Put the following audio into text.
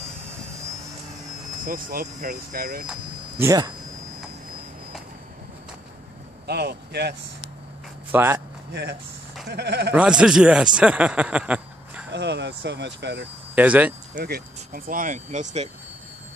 So slow compared to the Skyride. Yeah. Oh, yes. Flat? Yes. Ron says yes. Oh, that's so much better. Is it? Okay, I'm flying. No stick.